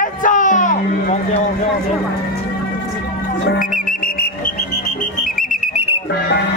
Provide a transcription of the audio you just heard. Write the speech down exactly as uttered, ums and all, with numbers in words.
走！往前，往前，往前。